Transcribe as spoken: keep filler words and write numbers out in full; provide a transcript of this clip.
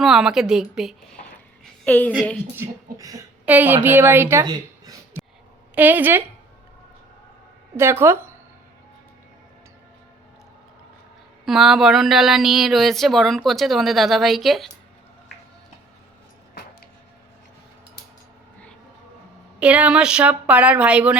আমাকে দেখবে। এই যে এই যে বিয়ে বাড়িটা, এই যে দেখো মা বরণডালা নিয়ে রয়েছে, বরণ করছে তোমাদের দাদাভাইকে। এরা আমার সব পাড়ার ভাই বোন।